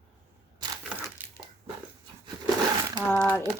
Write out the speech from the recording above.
আর এটা।